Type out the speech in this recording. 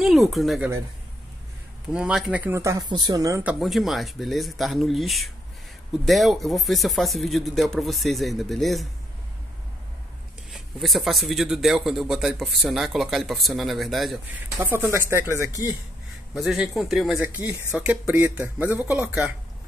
No lucro, né, galera? Por uma máquina que não tava funcionando, tá bom demais, beleza? Tava no lixo. O Dell, eu vou ver se eu faço o vídeo do Dell pra vocês ainda, beleza? Vou ver se eu faço o vídeo do Dell quando eu botar ele pra funcionar, colocar ele pra funcionar, na verdade, ó. Tá faltando as teclas aqui, mas eu já encontrei umas aqui, só que é preta. Mas eu vou colocar.